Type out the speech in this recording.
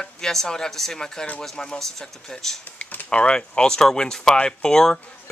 Yes, I would have to say my cutter was my most effective pitch. All right, All-Star wins 5-4.